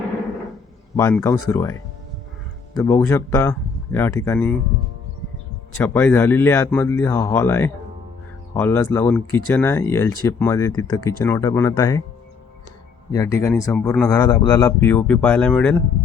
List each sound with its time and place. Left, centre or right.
0.9 s a man's voice: centre
2.7 s a man's voice: centre
5.7 s a man's voice: centre
13.1 s a man's voice: centre